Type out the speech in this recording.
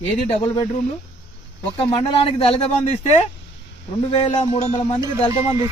ఏది డబుల్ బెడ్రూమ్లు? ఒక్క మండలానికి దళిత బంధు ఇస్తే 2300 మందికి దళిత బంధు.